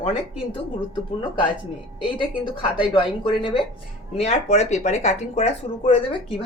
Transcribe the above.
অনেক কিন্তু গুরুত্বপূর্ণ কাজ নিয়ে। এইটা কিন্তু খাতায় ড্রয়িং করে নেবে, নেওয়ার পরে পেপারে কাটিং করা শুরু করে দেবে।